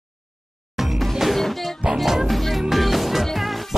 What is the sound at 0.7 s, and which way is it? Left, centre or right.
Music, centre.